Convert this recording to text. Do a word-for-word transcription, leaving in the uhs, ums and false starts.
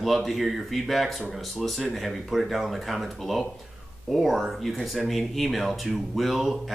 Love to hear your feedback, so we're gonna solicit and have you put it down in the comments below. Or you can send me an email to will.